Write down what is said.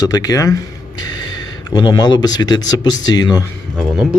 Це таке? Воно мало би світитися постійно, а воно.